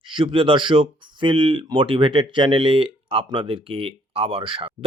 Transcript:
সুপ্রিয় দর্শক, feel motivated চ্যানেলে আপনাদেরকে আবার স্বাগত।